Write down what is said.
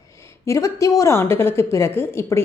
21 ஆண்டுகளுக்கு பிறகு இப்படி.